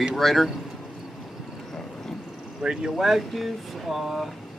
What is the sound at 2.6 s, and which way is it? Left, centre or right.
Speech, centre.